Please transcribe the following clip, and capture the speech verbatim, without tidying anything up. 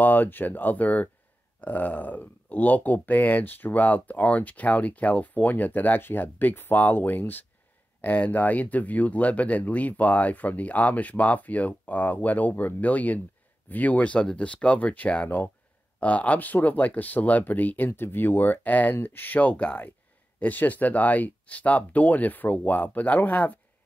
Fudge and other uh, local bands throughout Orange County, California that actually have big followings. And I interviewed Lebanon Levi from the Amish Mafia, uh, who had over a million viewers on the Discover Channel. Uh, I'm sort of like a celebrity interviewer and show guy. It's just that I stopped doing it for a while, but I don't have